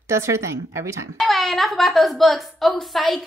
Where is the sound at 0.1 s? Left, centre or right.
Right.